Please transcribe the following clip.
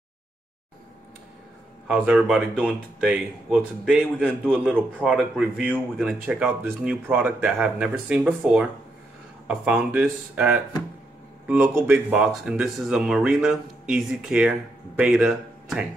How's everybody doing today? Well, today we're gonna do a little product review. We're gonna check out this new product that I have never seen before. I found this at local big box, and this is a Marina EasyCare Betta tank.